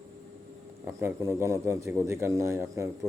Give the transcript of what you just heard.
আপনার কোনো গণতান্ত্রিক অধিকার নাই, আপনার।